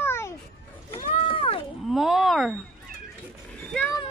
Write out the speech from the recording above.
More. More.